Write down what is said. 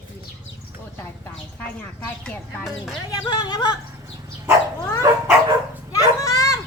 โอ้ตายตายค่ายากค่ายแขกตายนี่ อย่าเพิ่งอย่าเพิ่ง โอ้ยอย่าเพิ่ง